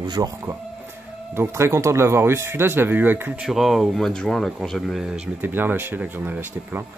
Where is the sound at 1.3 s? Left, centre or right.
Right.